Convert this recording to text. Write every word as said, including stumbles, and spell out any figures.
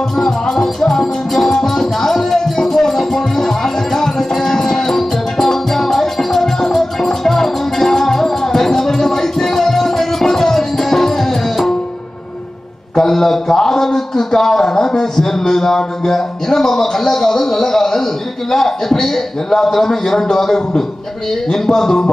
ஆளை காணுங்க. காலேஜ் போன பொண்ணு ஆளை காணுங்க. பெத்தவங்க வயித்துல நெருப்பு தானுங்க. பெத்தவங்க வயித்துல நெருப்பு தானுங்க. கள்ள காதலுக்கு காரணமே செல்லுதானுங்க. என்ன மாமா கள்ள காதல் நல்ல காதல் இருக்குல்ல? எப்படி? எல்லாத்துலயுமே இரண்டு வகை உண்டு. எப்படி? இன்பம் துன்பம்.